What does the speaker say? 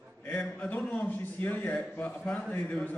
I don't know if she's here yet, but apparently there was